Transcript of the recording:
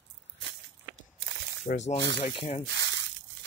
For as long as I can.